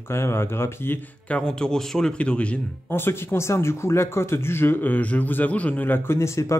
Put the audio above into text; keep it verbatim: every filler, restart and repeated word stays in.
Quand même à grappiller quarante euros sur le prix d'origine. En ce qui concerne du coup la cote du jeu, euh, je vous avoue, je ne la connaissais pas.